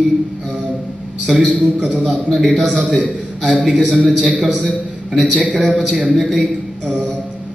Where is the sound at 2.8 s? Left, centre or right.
Right.